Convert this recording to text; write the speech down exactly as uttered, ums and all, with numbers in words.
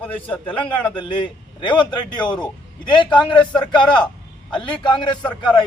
ಪ್ರದೇಶ ತೆಲಂಗಾಣದಲ್ಲಿ ರೇವಂತ್ ರೆಡ್ಡಿ ಅವರು, ಇದೇ ಕಾಂಗ್ರೆಸ್ ಸರ್ಕಾರ, ಅಲ್ಲಿ ಕಾಂಗ್ರೆಸ್ ಸರ್ಕಾರ.